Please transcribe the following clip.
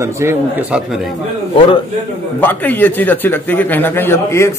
से उनके साथ में रहेंगे। और वाकई ये चीज अच्छी लगती है कि कहीं ना कहीं जब एक